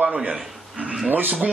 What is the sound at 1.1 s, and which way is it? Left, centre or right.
Speech, right.